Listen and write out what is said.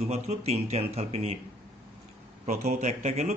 শুধুমাত্র তিনটে এনথালপি নিয়ে। প্রথমত একটা গেল।